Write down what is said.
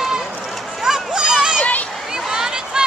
Go play! We want a